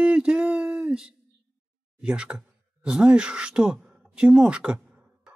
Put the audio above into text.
Яшка. Знаешь что, Тимошка?